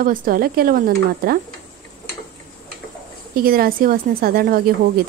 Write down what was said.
ವಸ್ತು ಅಲ್ಲ, ಕೆಲವೊಂದೊಂದು ಮಾತ್ರ. ಈಗ ಇದರ ಹಸಿ ವಾಸನೆ ಸಾಧಾರಣವಾಗಿ ಹೋಗಿದೆ.